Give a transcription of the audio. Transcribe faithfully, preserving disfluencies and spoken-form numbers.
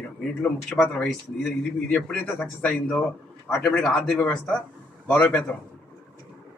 వీటిలో ముఖ్య పాత్ర వహిస్తుంది. ఇది ఇది ఇది ఎప్పుడైతే సక్సెస్ అయిందో ఆటోమేటిక్గా ఆర్థిక వ్యవస్థ బలోపేతం అవుతుంది.